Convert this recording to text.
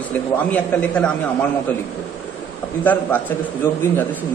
লেখাবো, আমি একটা লেখালে আমি আমার মতো লিখবো। আপনি তার বাচ্চাকে সুযোগ দিন যাতে সে।